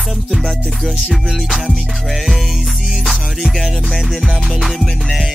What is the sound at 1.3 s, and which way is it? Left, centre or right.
Music, centre.